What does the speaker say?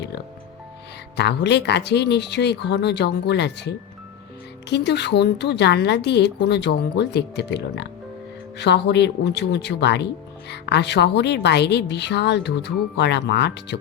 তাহলে কাছেই নিশ্চয়ই ঘন জঙ্গল আছে। কিন্তু সন্তু জানলা দিয়ে কোনো জঙ্গল দেখতে পেল না। শহরের উঁচু উঁচু বাড়ি আর শহরের বাইরে বিশাল ধুধু করা মাঠ।